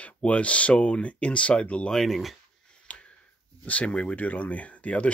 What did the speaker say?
was sewn inside the lining, the same way we did on the other